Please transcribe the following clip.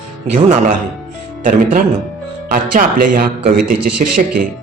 घेऊन आलो आहे. तर मित्रांनो, आजच्या आपल्या या कवितेचे शीर्षक आहे.